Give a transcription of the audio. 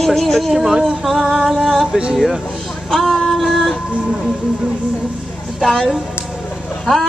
Busy, yeah. Down.